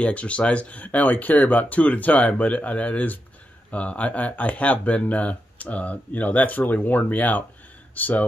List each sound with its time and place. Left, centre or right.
0.0 s speech: centre